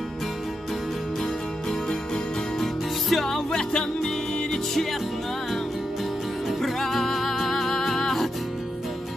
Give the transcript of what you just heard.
Все в этом мире тщетно, брат.